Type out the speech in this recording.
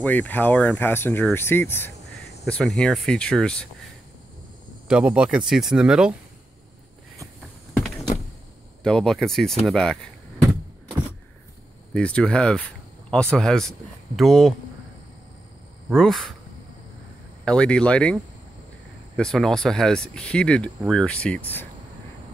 Way power and passenger seats. This one here features double bucket seats in the middle, double bucket seats in the back. These do have, also has dual roof, LED lighting. This one also has heated rear seats.